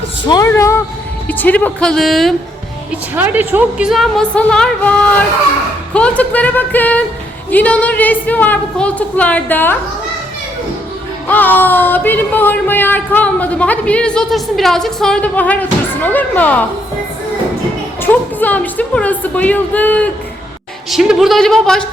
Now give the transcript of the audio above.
Sonra içeri bakalım. İçeride çok güzel masalar var. Koltuklara bakın. Lino'nun resmi var bu koltuklarda. Aa, benim Bahar'ıma yer kalmadı mı? Hadi biriniz otursun birazcık, sonra da Bahar otursun, olur mu? Çok güzelmiş değil mi burası? Bayıldık. Şimdi burada acaba başka